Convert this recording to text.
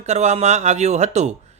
કરવામાં આવ્યું હતું.